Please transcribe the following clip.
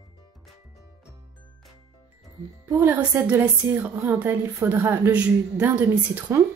Pour la recette de la cire orientale, il faudra le jus d'un demi-citron.